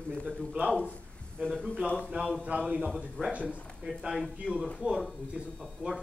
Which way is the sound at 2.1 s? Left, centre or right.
Centre.